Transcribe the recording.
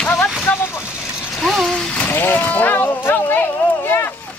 Let's double. Help me! Yeah.